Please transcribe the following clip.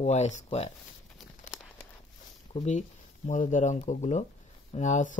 Y square. খুবই মজাদার অঙ্কগুলো।